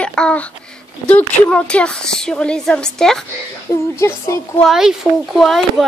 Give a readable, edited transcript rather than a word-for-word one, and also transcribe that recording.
Un documentaire sur les hamsters et vous dire c'est quoi, ils font quoi et voilà.